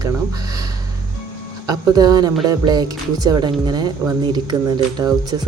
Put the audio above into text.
അപ്പോൾ ഇതാ നമ്മുടെ ബ്ലാക്ക് പൂച്ച അവിടെ ഇങ്ങനെ വന്നിരിക്കുന്നുണ്ട് കേട്ടോ. ഉച്ച.